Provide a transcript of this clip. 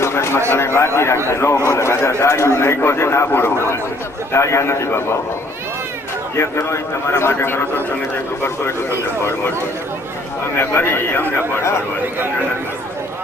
વખતમાં તને બાકી રાખશે, ન બોલે. કદાચ દાળિયું નાખ્યો છે ના બોલો, દાળિયા નથી બાબા. જે કરો એ તમારા માટે કરો તો તમે જેટલું કરશો એટલું તમને ફળ મળશે. અમે કરી અમને ફળ મળવાનું, તમને નથી.